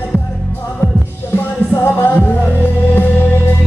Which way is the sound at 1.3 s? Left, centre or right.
Left.